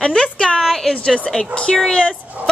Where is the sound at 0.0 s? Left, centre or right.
Left.